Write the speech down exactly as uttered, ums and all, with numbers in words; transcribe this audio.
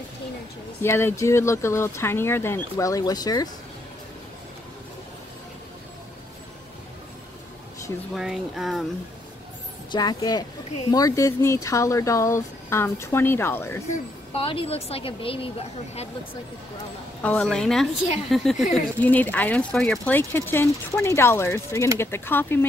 fifteen inches. Yeah, they do look a little tinier than Wellie Wishers. She's wearing um jacket. Okay. More Disney toddler dolls, um, twenty dollars. Her body looks like a baby, but her head looks like a grown-up. Oh, Elena? Yeah. You need items for your play kitchen, twenty dollars. You're gonna get the coffee maker.